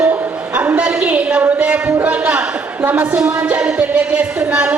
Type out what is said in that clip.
అందరికీ నా హృదయపూర్వక నమస్సుమాంజలి తెలియజేస్తున్నాను.